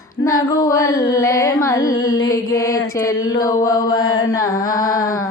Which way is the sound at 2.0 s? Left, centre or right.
Left.